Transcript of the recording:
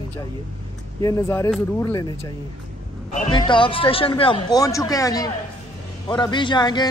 चाहिए, ये नज़ारे ज़रूर लेने चाहिए। अभी टॉप स्टेशन पे हम पहुंच चुके हैं जी और अभी जाएंगे।